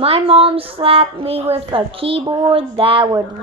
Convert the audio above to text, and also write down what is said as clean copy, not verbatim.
My mom slapped me with a keyboard, that would